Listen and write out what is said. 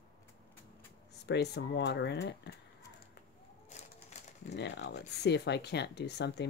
Spray some water in it. Now let's see if I can't do something.